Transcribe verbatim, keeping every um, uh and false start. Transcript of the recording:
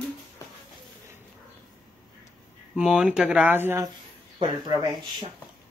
Mónica, gracias por el provecho.